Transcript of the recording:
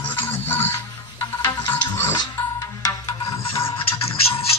I don't have money. What I do have, I have a very particular set of